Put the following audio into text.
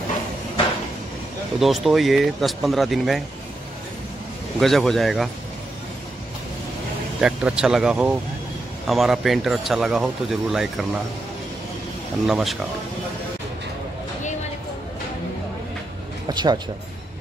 तो दोस्तों ये 10-15 दिन में गजब हो जाएगा। ट्रैक्टर अच्छा लगा हो, हमारा पेंटर अच्छा लगा हो तो ज़रूर लाइक करना। नमस्कार। अच्छा अच्छा।